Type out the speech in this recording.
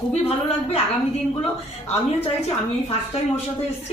খুবই ভালো লাগবে আগামী দিনগুলো। আমিও চাইছি, আমি এই ফার্স্ট টাইম ওর সাথে এসেছি।